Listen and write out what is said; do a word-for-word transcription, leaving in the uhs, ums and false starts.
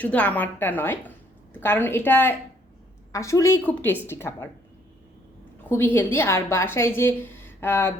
শুধু আমারটা নয়, কারণ এটা আসলেই খুব টেস্টি খাবার, খুবই হেলদি। আর বাসায় যে।